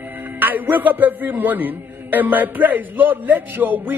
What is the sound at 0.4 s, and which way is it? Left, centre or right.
A man's voice, right.